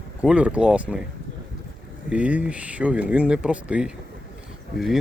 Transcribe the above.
Колір класний. І що він? Він не простий. Він